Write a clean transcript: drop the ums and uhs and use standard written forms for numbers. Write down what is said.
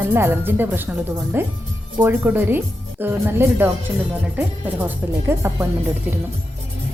നല്ല അലർജിന്റെ പ്രശ്നമുള്ളത് കൊണ്ട് കോഴിക്കോട് ഒരു നല്ലൊരു ഡോക്ടർ ഉണ്ടെന്ന് പറഞ്ഞിട്ട് ഒരു ഹോസ്പിറ്റലിലേക്ക് അപ്പോയിൻമെൻറ്റ് എടുത്തിരുന്നു.